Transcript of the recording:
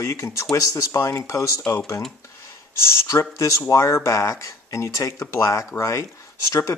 You can twist this binding post open, strip this wire back, and you take the black, right? Strip it.